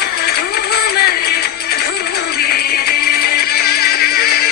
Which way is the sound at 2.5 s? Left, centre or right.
Left.